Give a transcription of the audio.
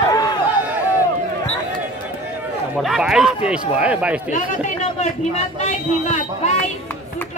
Number 22-23 भयो, 22-23। लगतै number भीमातलाई, भीमात 22।